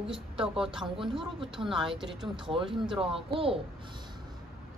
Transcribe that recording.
여기다가 담근 후로부터는 아이들이 좀 덜 힘들어하고.